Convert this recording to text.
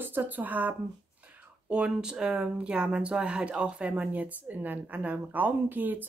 Muster zu haben. Und ja, man soll halt auch, wenn man jetzt in einen anderen Raum geht,